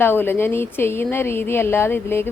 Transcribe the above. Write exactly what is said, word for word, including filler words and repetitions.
ഉണ്ടാവുമല്ലോ. ഞാൻ ഈ ചെയ്യുന്ന രീതി അല്ലാതെ ഇതിലേക്ക്.